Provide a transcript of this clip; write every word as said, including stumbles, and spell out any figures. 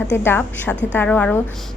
হাতে ডাব, সাথে তারও আরও।